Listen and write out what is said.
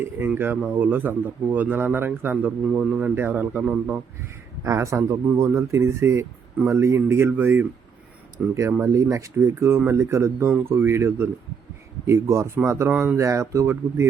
ఇంకా మా ఊళ్ళో సందర్భం భోజనాలు అన్నారు. ఇంకా సందర్భం భోజనాలు అంటే ఎవరు వెళ్ళకుండా ఉంటాం. ఆ సందర్భం భోజనాలు తినేసి మళ్ళీ ఇంటికి వెళ్ళిపోయి ఇంకా మళ్ళీ నెక్స్ట్ వీక్ మళ్ళీ కలుద్దాం ఇంకో వీడియోతో. ఈ గొరస మాత్రం జాగ్రత్తగా పట్టుకుని.